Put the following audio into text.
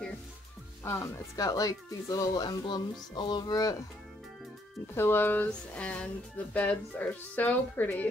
Here. It's got like these little emblems all over it, and pillows, and the beds are so pretty.